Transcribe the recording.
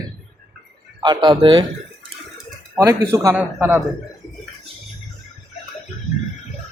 আটা দেয়, অনেক কিছু খানা খানা দেয়।